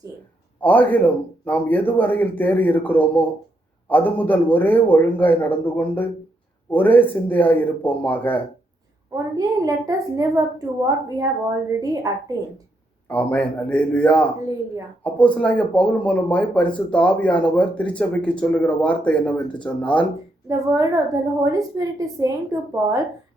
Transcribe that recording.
ஆகிலும் நாம் எதுவரையில் தேறி இருக்கிறோமோ அது முதல் ஒரே ஒழுங்காய் நடந்து கொண்டு ஒரே சிந்தையாய் இருப்போமாக. Only let us live up to what we have already attained. Amen. Hallelujah. Hallelujah. அப்போஸ்தலனாகிய பவுல் மூலமாய் பரிசுத்த ஆவியானவர் திருச்சபைக்கு சொல்லுகிற வார்த்தை என்னவென்று சொன்னால், The word of the Holy Spirit is saying to Paul.